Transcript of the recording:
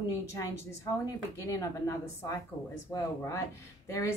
New change, this whole new beginning of another cycle as well, right? There is